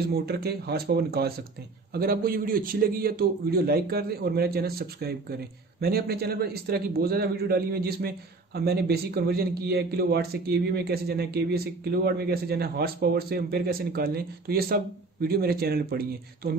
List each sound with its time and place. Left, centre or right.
0.1 s a man's voice: right